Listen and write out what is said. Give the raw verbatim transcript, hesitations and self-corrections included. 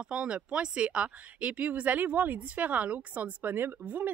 Faune point C A et puis vous allez voir les différents lots qui sont disponibles. Vous mettez